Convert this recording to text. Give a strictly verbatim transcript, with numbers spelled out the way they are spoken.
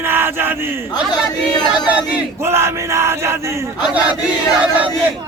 আজাদি, আজাদি, আজাদি। গোলামি না আজাদি। আজাদি, আজাদি।